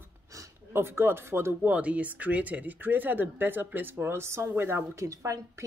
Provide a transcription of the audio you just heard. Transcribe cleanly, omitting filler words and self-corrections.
of God for the world He has created. He created a better place for us, somewhere that we can find peace.